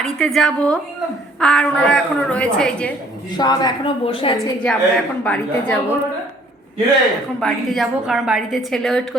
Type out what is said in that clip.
বাড়িতে যাব, আর ওনারা এখনো রয়েছে, এই যে সব এখনো বসে আছে। এই যে আমরা এখন বাড়িতে যাব, এখন বাড়িতে যাব, কারণ বাড়িতে ছেলে ওয়েট।